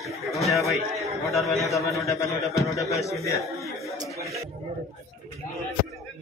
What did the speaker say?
150, 160, 160, 170, 170, 170 SCB.